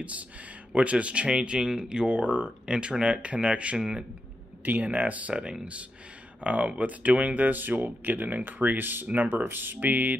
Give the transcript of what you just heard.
Which is changing your internet connection DNS settings. With doing this, you'll get an increased number of speed.